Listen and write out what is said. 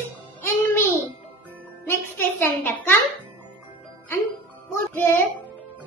In me. Next is center come and put the.